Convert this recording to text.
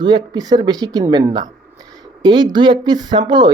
2-1 পিসের বেশি কিনবেন না। এই 2-1 পিস স্যাম্পলও।